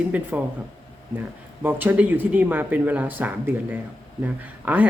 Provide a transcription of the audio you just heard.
เป็น for ครับนะบอกฉันได้อยู่ที่นี่มาเป็นเวลา 3 เดือนแล้วนะ I